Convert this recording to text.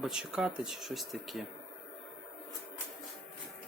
Чекати чи щось таке.